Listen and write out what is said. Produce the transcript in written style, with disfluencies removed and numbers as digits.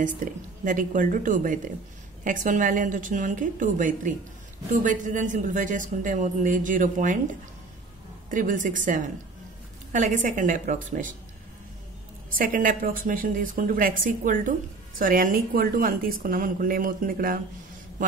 3, that equal to 2 by 3. X1 value ఎంత వచ్చింది మనకి? 2 by 3. 2 by 3 దాన్ని సింప్లిఫై చేసుకుంటే ఏమవుతుంది? 0.6667. అలాగే సెకండ్ అప్రాక్సిమేషన్ తీసుకుంటే ఇప్పుడు x equal to, sorry, n equal to 1 తీసుకున్నాం అనుకుంటే ఏమవుతుంది ఇక్కడ?